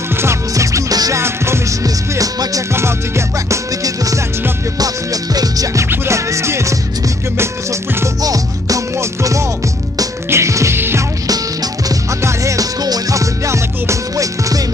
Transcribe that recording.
Time for six to shine, my mission is clear. My check, I'm out to get wrecked. The kids are snatching up your props and your paycheck. Put up the skins so we can make this a free for all. Come on, come on. I got heads going up and down like Oprah's weight. Fame.